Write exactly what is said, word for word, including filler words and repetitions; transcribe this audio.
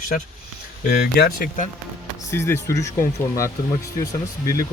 Ee, gerçekten siz de sürüş konforunu arttırmak istiyorsanız Birlik